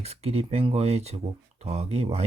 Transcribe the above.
X끼리 뺀 거의 제곱 더하기.